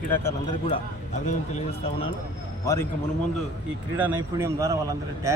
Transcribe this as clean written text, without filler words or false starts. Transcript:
క్రీడాకారులందరికీ కూడా అభినందనలు తెలియజేస్తా ఉన్నాను. వారు ఇంకా మునుముందు ఈ క్రీడా నైపుణ్యం ద్వారా వాళ్ళందరి.